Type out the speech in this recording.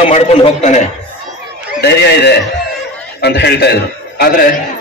ಮಾಡ್ಕೊಂಡು ಹೋಗ್ತಾನೆ, ಧೈರ್ಯ ಇದೆ ಅಂತ ಹೇಳ್ತಾ ಇದ್ರು. ಆದ್ರೆ.